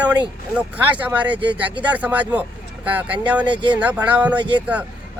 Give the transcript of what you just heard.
એનો ખાસ અમારે જે જાગીરદાર સમાજમાં કન્યાઓને જે ન ભણાવવાનો જે એક.